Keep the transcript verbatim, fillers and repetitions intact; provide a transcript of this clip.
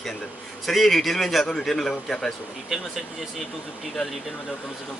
के अंदर। सर ये रिटेल में जाता हूँ, रिटेल में लगभग क्या प्राइस होगा? रिटेल में सर जैसे टू फिफ्टी का रिटेल में तो कम से कम।